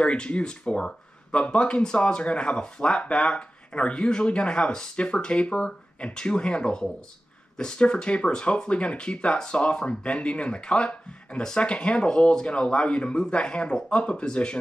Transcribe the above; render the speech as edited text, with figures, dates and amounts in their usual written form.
They're each used for, but bucking saws are going to have a flat back and are usually going to have a stiffer taper and two handle holes. The stiffer taper is hopefully going to keep that saw from bending in the cut, and the second handle hole is going to allow you to move that handle up a position.